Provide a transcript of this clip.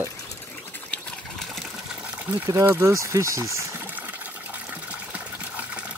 Look at all those fishies.